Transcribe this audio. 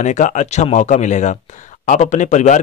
का अच्छा मौका मिलेगा। आप अपने परिवार।